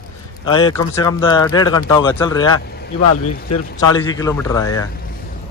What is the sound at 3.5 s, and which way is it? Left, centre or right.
Speech, left.